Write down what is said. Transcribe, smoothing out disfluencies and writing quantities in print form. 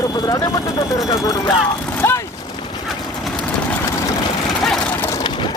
நடைபெற்றுக் கொண்டிருக்கக்கூடிய.